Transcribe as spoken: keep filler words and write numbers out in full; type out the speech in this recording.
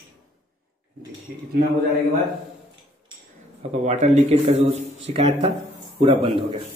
देखिए इतना हो जाने के बाद आपका वाटर लीकेज का जो शिकायत था पूरा बंद हो गया।